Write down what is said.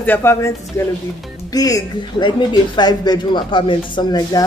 The apartment is gonna be big, like maybe a 5-bedroom apartment, something like that.